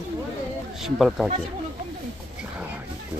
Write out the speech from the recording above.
신발 가게 쫙 있고요.